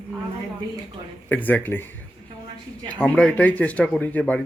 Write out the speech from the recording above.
মানে বিল্ড করে। এক্স্যাক্টলি। একটা ওনারশিপ যে আমরা এটাই চেষ্টা করি যে বাড়ি।